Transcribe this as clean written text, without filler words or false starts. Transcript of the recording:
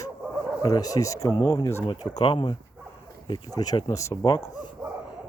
Російськомовні з матюками, які кричать на собак.